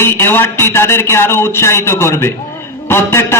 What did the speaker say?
এই অ্যাওয়ার্ডটি তাদেরকে আরো উৎসাহিত করবে। প্রত্যেকটা।